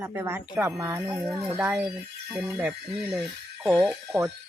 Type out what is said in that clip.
เราไปวัด กลับมาหนูได้เป็นแบบนี้เลย ขอ